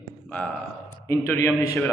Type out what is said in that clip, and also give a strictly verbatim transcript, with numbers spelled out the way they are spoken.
Interim হিসেবে।